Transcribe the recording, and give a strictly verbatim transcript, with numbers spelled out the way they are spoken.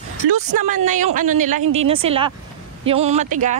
Loose naman na yung ano nila, hindi na sila yung matigas.